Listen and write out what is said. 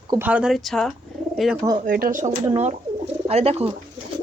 খুব ভালো ধারের ছা। এই দেখো, এটা সব কিছু নর। আরে দেখো।